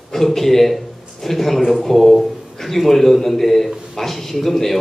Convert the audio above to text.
커피에 설탕을 넣고 크림을 넣었는데 맛이 싱겁네요.